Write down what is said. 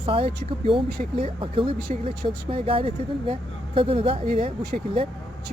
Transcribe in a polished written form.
Sahaya çıkıp yoğun bir şekilde, akıllı bir şekilde çalışmaya gayret edin ve tadını da yine bu şekilde.